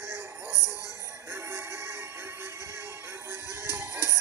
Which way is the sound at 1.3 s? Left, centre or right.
Right.